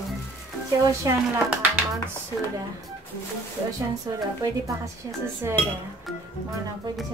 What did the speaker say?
Si Ocean lang ang mag-soda. Si Ocean soda. Pwede pa kasi siya sa soda. Mga pwede siya.